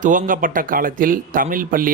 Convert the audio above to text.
துவங்கப்பட்ட காலத்தில் தமிழ் பள்ளி.